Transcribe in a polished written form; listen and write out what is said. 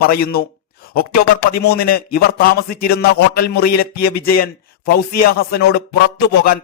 പറയുന്നു. ഒക്ടോബർ 13-ന് ഇവർ താമസിച്ചിരുന്ന ഹോട്ടൽ മുറിയിലെത്തിയ വിജയൻ ഫൗസിയ ഹസനോട് പുറത്തു പോകാൻ